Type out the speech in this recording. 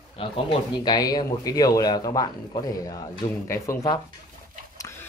Có một cái điều là các bạn có thể dùng cái phương pháp.